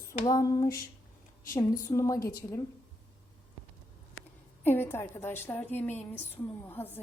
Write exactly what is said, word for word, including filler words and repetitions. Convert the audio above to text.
Sulanmış. Şimdi sunuma geçelim. Evet arkadaşlar, yemeğimiz sunumu hazır.